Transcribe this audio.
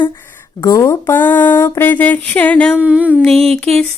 గోపా ప్రదక్షిణం నీకిష్టం.